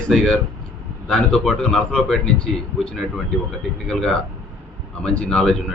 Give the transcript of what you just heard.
SI గారు, దానితో పాటుగా నరసరావుపేట నుంచి వచ్చినటువంటి ఒక టెక్నికల్గా మంచి నాలెడ్జ్ ఉన్న.